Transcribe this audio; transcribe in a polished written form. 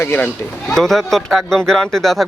Guarantee. দুধের তো একদম গ্যারান্টি দেওয়া থাকবে।